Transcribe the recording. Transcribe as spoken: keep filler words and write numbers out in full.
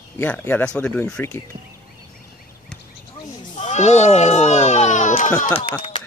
Yeah, yeah, that's what they do in free kick. Whoa!